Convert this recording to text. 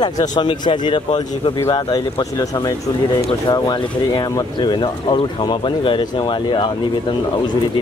लाग्छ समीक्षाजी र पलजीको विवाद अहिले पछिल्लो समय चलिरहेको छ। उहाँले फेरि यहाँ मात्रै होइन अरू ठाउँमा पनि गएर चाहिँ उहाँले निवेदन उजुरी।